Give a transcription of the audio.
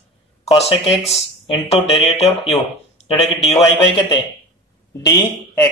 Cosec x into derivative of u, ଯୋଉଟା କି dy by କେତେ? Dx।